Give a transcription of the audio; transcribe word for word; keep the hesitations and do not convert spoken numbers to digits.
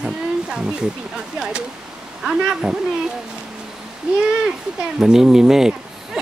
ครับ หนึ่งสอง อาทิตย์ ปิดอ่อนพี่อ๋อยดู เอาหน้าไปพูดแน่ เนี่ยที่แต่ วันนี้มีเมฆ